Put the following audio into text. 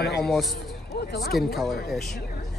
Almost skin color-ish.